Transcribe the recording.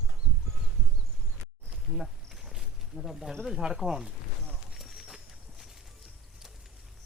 না, এটা তো ঝাড়খণ্ড।